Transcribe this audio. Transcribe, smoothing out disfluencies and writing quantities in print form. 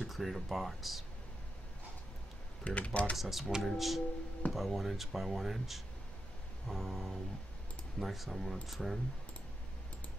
To create a box. Create a box that's 1 inch by 1 inch by 1 inch. Next I'm going to trim.